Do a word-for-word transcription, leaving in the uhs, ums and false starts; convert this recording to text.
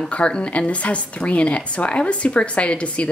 carton, and this has three in it. So I was super excited to see